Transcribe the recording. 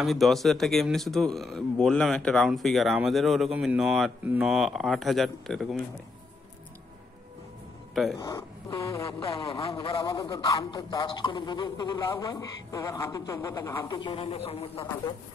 আমি 10,000 টাকা এমনি শুধু বললাম একটা রাউন্ড ফিগার, আমাদেরও ওরকমই 9 8 9 8 হাজার এরকমই হয়। তাই। তো একটা হ্যাঁ, এবার আমাদের তো ধানটা চাষ করে যদি একটু লাভ হয়, এবার হাতি চোখবো তাকে হাতি খেয়ে নিলে সমস্যা থাকে।